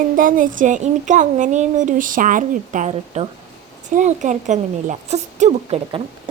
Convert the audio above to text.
എന്താണെന്ന് വെച്ചാൽ എനിക്ക് അങ്ങനെയാണ് ഒരു ഉഷാറ് കിട്ടാറ് കേട്ടോ. ചില ആൾക്കാർക്ക് അങ്ങനെയില്ല, ഫസ്റ്റ് ബുക്ക് എടുക്കണം.